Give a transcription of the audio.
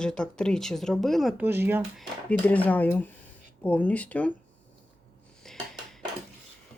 Вже так тричі зробила, тож я відрізаю повністю.